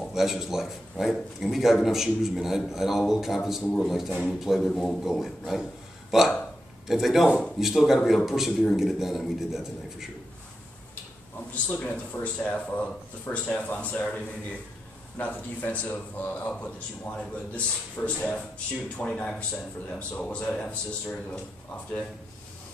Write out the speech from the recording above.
That's just life, right? And we got enough shooters. I mean, I had all the confidence in the world next time we play, they're going to go in, right? But if they don't, you still got to be able to persevere and get it done, and we did that tonight for sure. I'm just looking at the first half on Saturday, maybe not the defensive output that you wanted, but this first half, shooting 29% for them. So was that an emphasis during the off day?